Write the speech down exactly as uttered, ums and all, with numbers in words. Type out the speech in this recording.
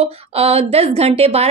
दस घंटे बारह।